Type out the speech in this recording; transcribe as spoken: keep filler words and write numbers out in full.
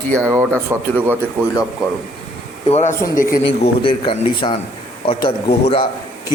এগারোটা সতেরো গতে কৈলবকরণ। এবার আসুন দেখে নিই গ্রহদের কন্ডিশান, অর্থাৎ গ্রহরা।